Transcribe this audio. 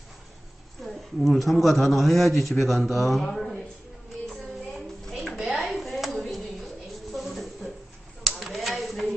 오늘 삼가 단어 해야지 집에 간다. May I go with you? Subject. May I go?